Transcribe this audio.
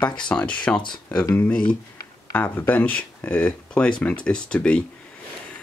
Backside shot of me at the bench. Placement is to be